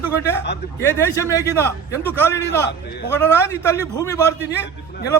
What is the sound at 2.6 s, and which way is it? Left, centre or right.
Speech, left.